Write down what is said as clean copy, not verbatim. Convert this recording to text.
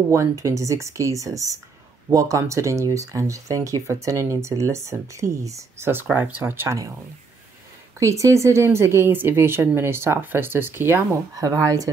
126 cases. Welcome to the news and thank you for tuning in to listen. Please subscribe to our channel. Criticisms against Aviation Minister Festus Keyamo have heightened.